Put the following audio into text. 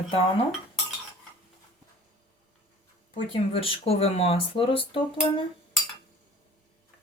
Сметану, потім вершкове масло розтоплене.